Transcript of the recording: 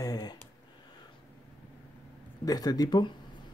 De este tipo.